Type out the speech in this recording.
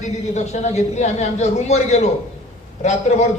दिली, ती दक्षिणा घेतली, आम्ही आमच्या रूमवर गेलो. रात्रभर.